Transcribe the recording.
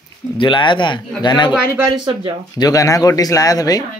जो लाया था गहना बारी बारी सब जाओ। जो गहना गोटी से लाया था भाई।